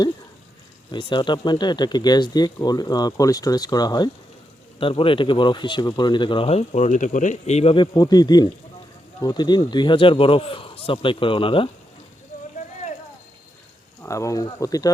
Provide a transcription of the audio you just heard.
এই সেটআপমেন্টে এটাকে গ্যাস দিয়ে কোল্ড স্টোরেজ করা হয়, তারপরে এটাকে বরফ হিসেবে পরিণত করা হয়। পরিণত করে এইভাবে প্রতিদিন প্রতিদিন 2000 বরফ সাপ্লাই করে ওনারা। এবং প্রতিটা